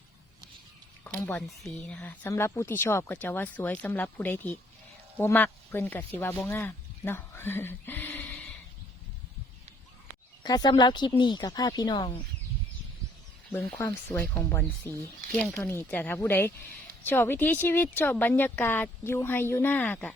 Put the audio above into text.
ของบอนสีนะคะสำหรับผู้ที่ชอบก็จะว่าสวยสำหรับผู้ใดที่ บ่มักเพิ่นก็สิว่าบ่งามเนาะ ค่ะสำหรับคลิปนี้กับพาพี่น้อง เบิ่งความสวยของบอนสี เพียงเท่านี้จ้ะถ้าผู้ใด ชอบวิถีชีวิตชอบบรรยากาศอยู่ไฮ่อยู่นากะ